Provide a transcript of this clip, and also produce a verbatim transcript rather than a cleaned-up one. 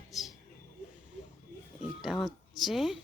এটা হচ্ছে।